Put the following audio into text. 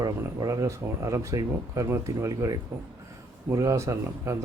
வளமுடன். வளர்க சோழன். அறம் செய்வோம், கர்மத்தின் வழி குறைப்போம். முருகாசரணம். கந்த.